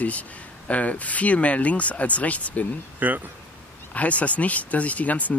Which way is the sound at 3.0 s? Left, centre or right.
Right.